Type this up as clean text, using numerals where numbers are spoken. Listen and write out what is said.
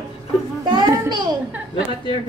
Tell me. Look at your